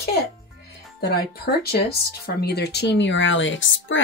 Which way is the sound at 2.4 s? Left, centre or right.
Left.